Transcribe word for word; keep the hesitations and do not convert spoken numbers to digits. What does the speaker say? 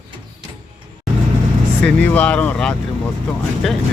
శనివారం రాత్రి మొత్తం అంటే.